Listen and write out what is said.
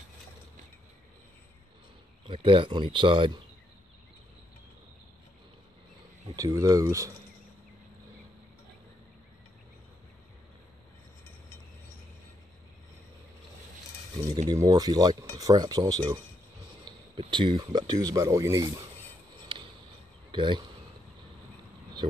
Like that on each side. Do two of those. And you can do more if you like the fraps also. But two is about all you need. Okay. So